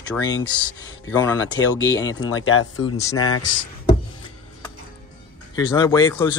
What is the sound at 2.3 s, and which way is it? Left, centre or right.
Speech, left.